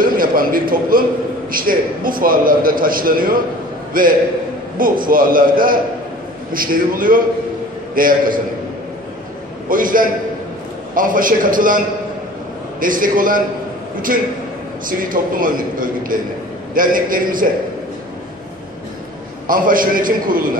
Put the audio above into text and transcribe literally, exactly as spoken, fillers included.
Yapan bir toplum işte bu fuarlarda taçlanıyor ve bu fuarlarda müşteri buluyor, değer kazanıyor. O yüzden ANFAŞ'a katılan, destek olan bütün sivil toplum örgütlerine, derneklerimize, ANFAŞ Yönetim Kurulu'na,